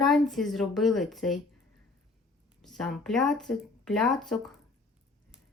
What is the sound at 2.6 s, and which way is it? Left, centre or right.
Speech, centre.